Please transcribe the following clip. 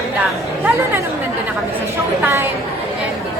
Lalo na nung nandun na kami sa Showtime and